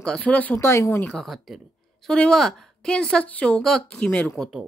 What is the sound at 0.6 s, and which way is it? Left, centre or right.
Speech, left.